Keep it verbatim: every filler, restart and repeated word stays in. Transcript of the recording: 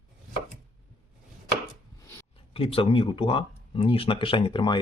Кліпса в міру туга, ніж на кишені тримає.